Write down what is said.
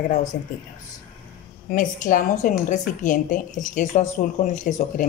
Grados centígrados. Mezclamos en un recipiente el queso azul con el queso crema.